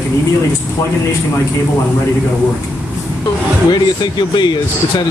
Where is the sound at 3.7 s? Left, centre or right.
Left.